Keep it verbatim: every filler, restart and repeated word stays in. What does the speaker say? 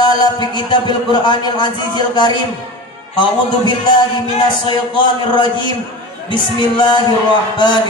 Ta'ala fi kitabil Qur'anil Azizil Karim. A'udzu billahi minasyaitonir rajim. Bismillahirrahmanirrahim.